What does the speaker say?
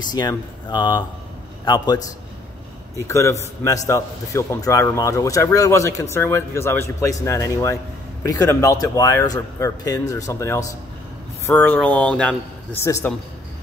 ECM outputs. He could have messed up the fuel pump driver module, which I really wasn't concerned with because I was replacing that anyway. But he could have melted wires or pins or something else further along down the system.